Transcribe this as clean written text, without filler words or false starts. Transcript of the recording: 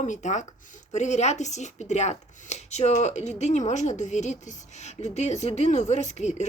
Так, перевіряти всіх підряд, що людині можна довіритись, з людиною ви.